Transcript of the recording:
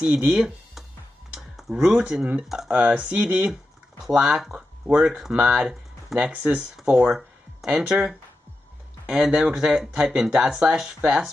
Cd root cd ClockworkMod Nexus 4, enter, and then we're going to type in dot slash fast.